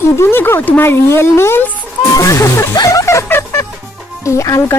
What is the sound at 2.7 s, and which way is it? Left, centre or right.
Music, left.